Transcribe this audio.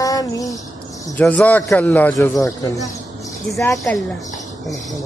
آمین۔ جزاک اللہ، جزاک اللہ۔ جزاک اللہ۔